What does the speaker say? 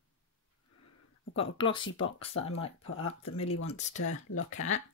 I've got a glossy box that I might put up that Millie wants to look at.